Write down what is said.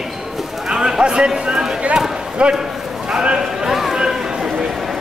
That's it. Good.